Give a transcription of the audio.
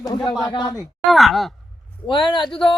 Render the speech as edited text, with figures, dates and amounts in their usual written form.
પાડતા નહીં. હા. ઓય, હજુ તો.